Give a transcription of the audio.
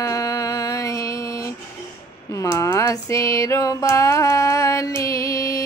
माँ शेरो बाली।